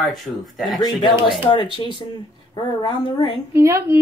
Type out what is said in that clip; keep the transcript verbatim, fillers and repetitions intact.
R-Truth to And Brie Bella actually get a win. started chasing her around the ring. Yep.